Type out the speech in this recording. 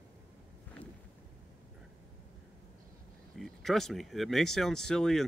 Trust me, it may sound silly and